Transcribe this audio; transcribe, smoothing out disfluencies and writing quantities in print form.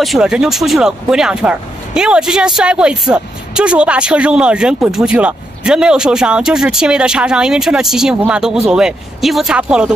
去了，人就出去了，滚两圈。因为我之前摔过一次，就是我把车扔了，人滚出去了，人没有受伤，就是轻微的擦伤，因为穿着骑行服嘛都无所谓，衣服擦破了都。